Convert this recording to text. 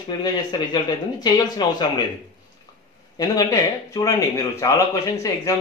స్పీడ్గా చేస్తే రిజల్ట్ అవుతుంది, చేయాల్సిన అవసరం లేదు. ఎందుకంటే చూడండి, మీరు చాలా క్వశ్చన్స్ ఎగ్జామ్.